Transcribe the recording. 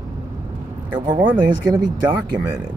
And for one thing, it's going to be documented.